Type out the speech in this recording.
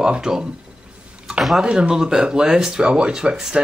What I've done, I've added another bit of lace to it. I wanted to extend.